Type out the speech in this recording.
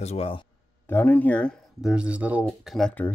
as well. Down in here, there's these little connectors.